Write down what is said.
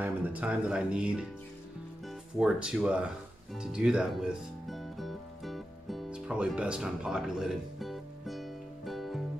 And the time that I need for it to do that with, it's probably best unpopulated.